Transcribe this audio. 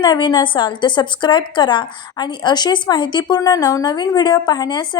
नवीन असाल तर सबस्क्राईब करा आणि असेच माहितीपूर्ण नवनवीन व्हिडिओ पाहण्यासाठी.